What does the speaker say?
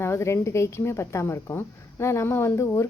அதாவது ரெண்டு கைக்குமே பத்தாமல் இருக்கும். ஆனால் நம்ம வந்து ஒரு